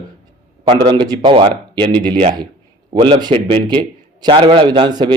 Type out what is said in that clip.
पांडुरंगजी पवार यांनी दिली आहे. वल्लभ शेठ बेनके 4 वेळा विधानसभेत.